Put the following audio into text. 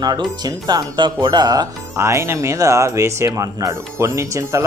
చింత అంతా కూడా ఆయన మీద వేసేయమంటున్నాడు. కొన్ని చింతల.